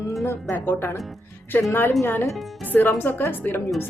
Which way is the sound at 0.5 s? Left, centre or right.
Left.